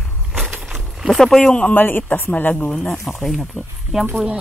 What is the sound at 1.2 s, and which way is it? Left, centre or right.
Speech, centre.